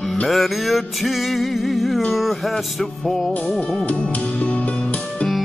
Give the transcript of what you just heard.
Many a tear has to fall.